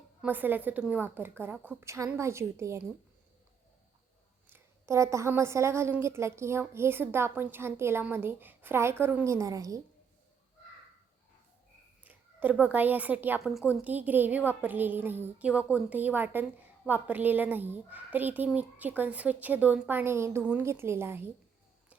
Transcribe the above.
मसाल्याचा तुम्ही वापर करा, खूप छान भाजी होते याने. तर आता हा मसाला घालून घेतला की हे सुद्धा आपण छान तेलामध्ये फ्राय करून घेणार आहे. तर बघा, यासाठी आपण कोणतीही ग्रेव्ही वापरलेली नाही किंवा कोणतंही वाटण वापरलेलं नाही. तर इथे मी चिकन स्वच्छ 2 पाण्याने धुवून घेतलेलं आहे.